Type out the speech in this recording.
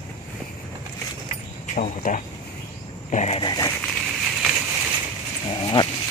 Đâu rồi ta? Đây đây đây đây. Đó.